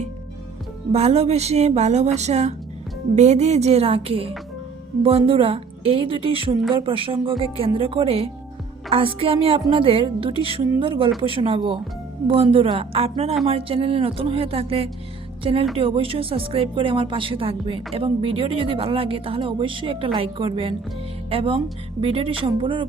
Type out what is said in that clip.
ভালোবেসে ভালোবাসা বেঁধে যে রাখে। বন্ধুরা, এই দুটি সুন্দর প্রসঙ্গকে কেন্দ্র করে আজকে আমি আপনাদের দুটি সুন্দর গল্প শোনাবো। বন্ধুরা, আপনারা আমার চ্যানেলে নতুন হয়ে থাকলে চ্যানেলটি অবশ্যই সাবস্ক্রাইব করে আমার পাশে থাকবেন এবং ভিডিওটি যদি ভালো লাগে তাহলে অবশ্যই একটা লাইক করবেন এবং ভিডিওটি সম্পূর্ণরূপে।